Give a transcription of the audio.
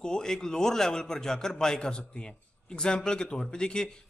को एक lower level पर जाकर बाय कर सकती हैं। एग्जाम्पल के तौर पे देखिए,